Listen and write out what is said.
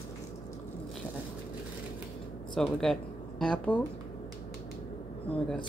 Okay. So we got apple, and we got